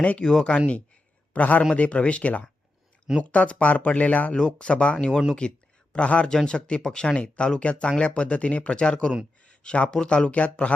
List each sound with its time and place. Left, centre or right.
0.0 s speech: left
0.3 s speech: centre
1.3 s speech: left
6.3 s speech: centre